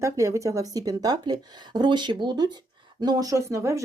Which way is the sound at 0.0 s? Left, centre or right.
Right.